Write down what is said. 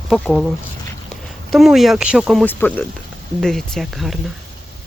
По колу. Тому, якщо комусь дивіться, як гарно.